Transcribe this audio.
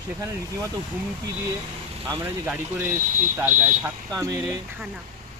সেখানে রীতিমতো হুমকি দিয়ে আমরা যে গাড়ি করে এসেছি তার গায়ে ধাক্কা মেরে থানা।